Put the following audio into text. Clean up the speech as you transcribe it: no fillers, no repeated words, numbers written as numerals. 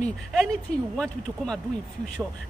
Anything you want me to come and do in future.